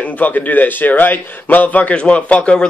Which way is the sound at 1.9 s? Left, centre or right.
Left.